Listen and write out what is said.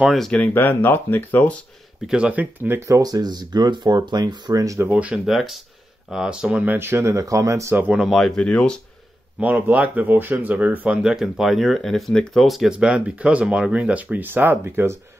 Karn is getting banned, not Nykthos, because I think Nykthos is good for playing fringe devotion decks. Someone mentioned in the comments of one of my videos, Mono Black Devotion is a very fun deck in Pioneer, and if Nykthos gets banned because of Mono Green, that's pretty sad, because